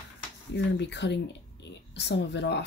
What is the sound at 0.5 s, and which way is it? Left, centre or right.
Speech, left.